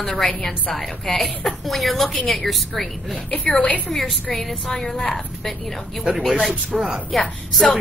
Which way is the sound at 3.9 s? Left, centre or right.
Centre.